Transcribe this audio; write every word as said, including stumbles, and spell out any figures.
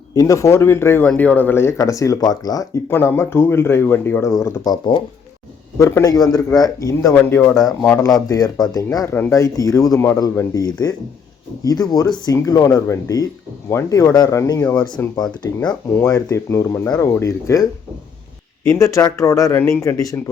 இந்த four wheel drive வண்டியோட விலையை கடைசியில் பார்க்கலாம். இப்போ நம்ம two wheel drive வண்டியோட விவரத்தை பார்ப்போம். விற்பனைக்கு வந்திருக்கிற இந்த வண்டியோட model of the year பார்த்தீங்கன்னா ரெண்டாயிரத்தி இருபது மாடல் வண்டி இது. இது ஒரு சிங்கிள் ஓனர் வண்டி. வண்டியோட ரன்னிங் ஹவர்ஸ்ன்னு பார்த்துட்டிங்கன்னா மூவாயிரத்தி எட்நூறு மணி நேரம் ஓடி இருக்குது. இந்த டிராக்டரோட ரன்னிங் கண்டிஷன்.